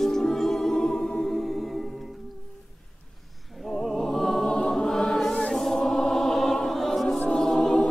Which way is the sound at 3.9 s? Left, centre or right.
Centre.